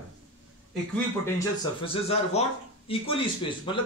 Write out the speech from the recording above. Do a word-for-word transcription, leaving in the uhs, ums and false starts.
Equipotential surfaces are what? Equally spaced, मतलब।